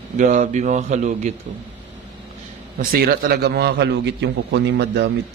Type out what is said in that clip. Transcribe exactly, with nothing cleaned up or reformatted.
Grabe mga kalugit oh. Nasira talaga mga kalugit yung kuko ni Madam.